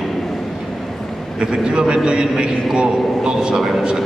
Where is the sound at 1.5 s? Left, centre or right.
Right.